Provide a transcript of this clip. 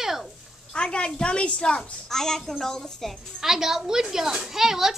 I got gummy stumps. I got granola sticks. I got wood gum. Hey, let's